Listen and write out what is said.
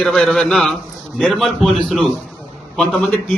2020న నిర్మల్ పోలీసులు కొంతమంది.